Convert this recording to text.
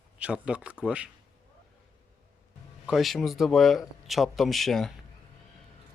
Çatlaklık var. Kayışımız da bayağı çatlamış yani.